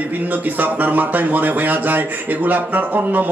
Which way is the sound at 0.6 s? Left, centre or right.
Right.